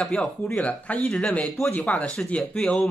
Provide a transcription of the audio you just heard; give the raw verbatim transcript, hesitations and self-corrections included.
不要忽略了，他一直认为多极化的世界对欧。